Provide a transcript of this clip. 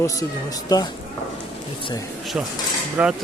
Досить густа. І це, що, брати?